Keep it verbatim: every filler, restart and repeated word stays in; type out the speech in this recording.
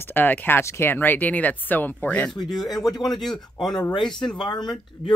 Uh, catch can, right, Danny? That's so important. Yes, we do. And what you want to do on a race environment, you're